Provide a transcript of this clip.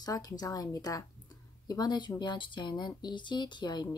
김상아입니다. 이번에 준비한 주제는 Easy Dear입니다.